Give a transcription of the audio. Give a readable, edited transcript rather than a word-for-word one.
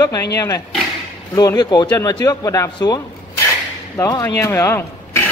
Này anh em này, luồn cái cổ chân vào trước và đạp xuống. Đó anh em hiểu không?